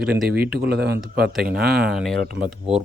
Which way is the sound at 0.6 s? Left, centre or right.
Right.